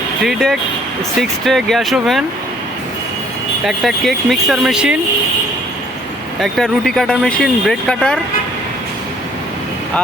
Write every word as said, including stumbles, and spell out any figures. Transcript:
Three deck six tray gas oven, একটা cake mixer machine, একটা রুটি কাটার মেশিন, ব্রেড কাটার।